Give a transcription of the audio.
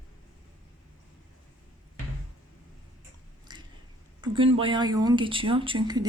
Bugün bayağı yoğun geçiyor çünkü.